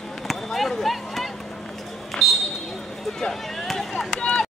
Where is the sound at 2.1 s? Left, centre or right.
Centre.